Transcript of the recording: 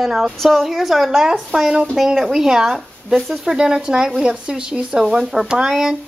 So here's our last final thing that we have. This is for dinner tonight. We have sushi, so one for Brian.